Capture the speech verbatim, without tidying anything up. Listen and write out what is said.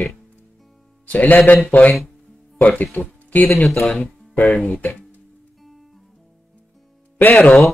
So, eleven point four two kilonewton per meter. Pero,